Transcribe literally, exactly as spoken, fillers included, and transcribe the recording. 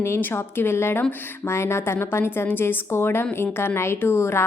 నేను షాప్కి వెళ్ళడం, మా ఆయన తన పని తను చేసుకోవడం, ఇంకా నైటు రా.